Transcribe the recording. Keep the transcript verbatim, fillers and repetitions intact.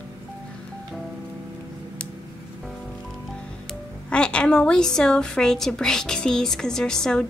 I, I'm always so afraid to break these 'cause they're so